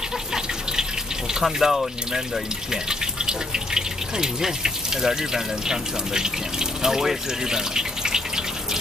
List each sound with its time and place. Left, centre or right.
1.4 s speech: centre
2.7 s speech: right